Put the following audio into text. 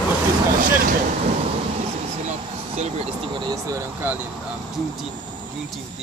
Shelly. You see, them celebrate this thing where they yesterday them call him Juneteenth. Juneteenth.